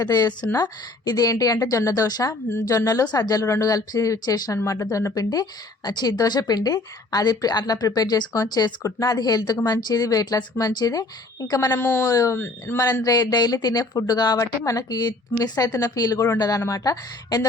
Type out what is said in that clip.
అయితే చేస్తున్నా. ఇది ఏంటి అంటే జొన్న దోశ. జొన్నలు సజ్జలు రెండు కలిపి చేసిన అనమాట. జొన్న పిండి, దోశ పిండి అది అట్లా ప్రిపేర్ చేసుకుంటున్నా. అది హెల్త్కి మంచిది, వెయిట్ లాస్కి మంచిది. ఇంకా మనం డైలీ తినే ఫుడ్ కాబట్టి మనకి మిస్ అవుతున్న ఫీల్ కూడా ఉండదు అనమాట.